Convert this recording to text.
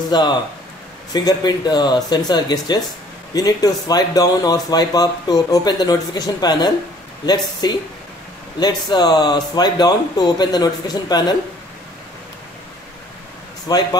The fingerprint sensor gestures. You need to swipe down or swipe up to open the notification panel. Let's see. Let's swipe down to open the notification panel. Swipe up.